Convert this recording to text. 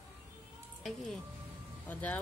କି ଅଜା।